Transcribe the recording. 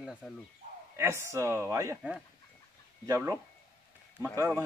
La salud. Eso, vaya. ¿Eh? ¿Ya habló? Más claro no.